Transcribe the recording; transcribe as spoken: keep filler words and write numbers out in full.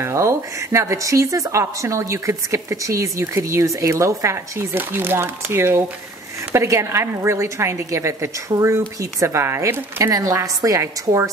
Now the cheese is optional. You could skip the cheese. You could use a low-fat cheese if you want to. But again, I'm really trying to give it the true pizza vibe. And then lastly, I tore